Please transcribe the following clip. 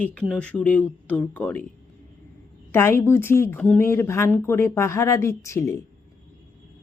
তীক্ষ্ণ সুরে উত্তর করে, তাই বুঝি ঘুমের ভান করে পাহারা দিচ্ছিলে?